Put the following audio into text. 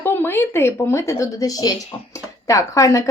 Помити тут дощечку. Так, хай.